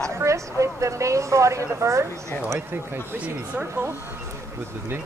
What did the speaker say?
Chris, with the main body of the birds. Oh, I think I see. Circle. With the